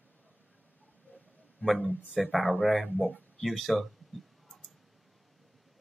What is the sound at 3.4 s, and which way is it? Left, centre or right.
Speech, centre.